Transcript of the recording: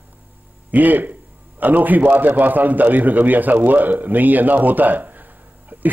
ये अनोखी बात है, पाकिस्तान की तारीख में कभी ऐसा हुआ नहीं है, ना होता है।